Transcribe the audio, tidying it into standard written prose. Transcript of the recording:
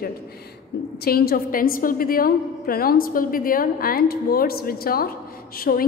Change of tense will be there, pronouns will be there, and words which are showing.